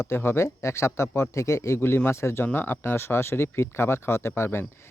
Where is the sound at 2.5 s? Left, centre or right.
Left.